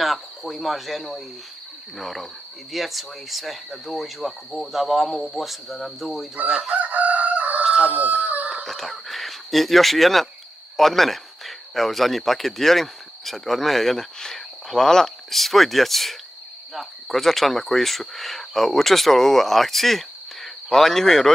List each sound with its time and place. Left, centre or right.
0.0 s cricket: centre
2.0 s speech: centre
6.7 s chicken: right
8.6 s speech: centre